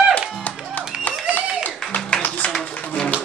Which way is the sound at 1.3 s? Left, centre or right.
Left.